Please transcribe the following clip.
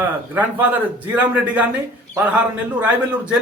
Grand father జీరామ్ Reddy గారిని 16 నెలలు Rayavellore jail.